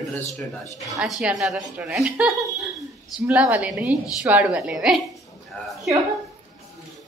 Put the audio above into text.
Restaurant आशियाना restaurant. Shimla वाले नहीं, श्वाड़ वाले में। क्यों?